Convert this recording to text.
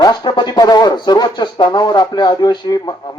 राष्ट्रपती पदावर, सर्वोच्च स्थानावर आपल्या आदिवासी.